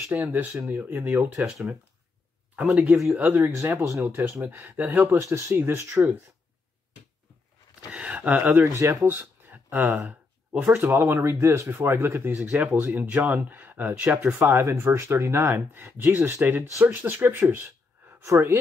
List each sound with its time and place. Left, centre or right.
0.1 s speech: right
2.5 s speech: centre
7.9 s speech: centre
8.7 s speech: right
9.0 s a sound: right
10.0 s speech: right
11.3 s speech: right
11.7 s speech: right